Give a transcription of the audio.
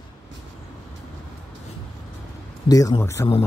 Декъа-Махка цхьа ма.